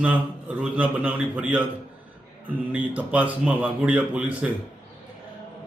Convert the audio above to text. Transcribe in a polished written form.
ના રોજના બનાવની ફરિયાદની તપાસમાં વાઘોડિયા પોલીસે.